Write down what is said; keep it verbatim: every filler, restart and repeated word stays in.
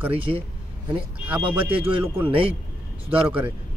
કરી છે અને આ બાબતે જો એ લોકો નહીં સુધારો કરે.